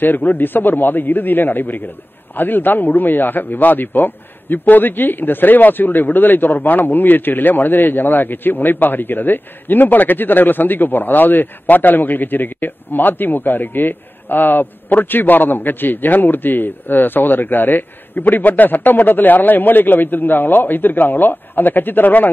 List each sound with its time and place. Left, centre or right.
0.0 s a man's voice: left